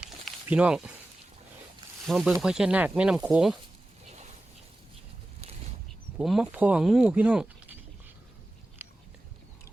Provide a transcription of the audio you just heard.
พี่น้อง มาเบิ่งพญานาคแม่น้ำโขง ผมมาพ้องูพี่น้อง